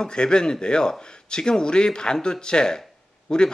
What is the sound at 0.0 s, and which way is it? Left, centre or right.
A man's voice, left.